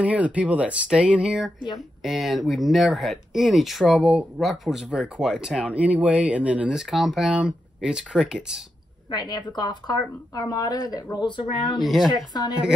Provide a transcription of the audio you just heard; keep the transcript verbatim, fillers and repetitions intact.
Here, the people that stay in here. Yep. And we've never had any trouble. Rockport is a very quiet town anyway. And then in this compound, it's crickets. Right, they have the golf cart armada that rolls around and Yeah. checks on everything.